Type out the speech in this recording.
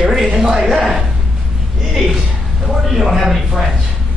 Or anything like that. Jeez, no wonder you don't have any friends.